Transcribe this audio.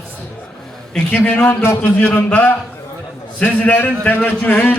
2019 yılında sizlerin teveccühüyle.